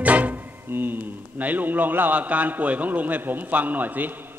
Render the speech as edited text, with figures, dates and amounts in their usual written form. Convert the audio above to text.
ไหนลุงลองเล่าอาการป่วยของลุงให้ผมฟังหน่อยสิ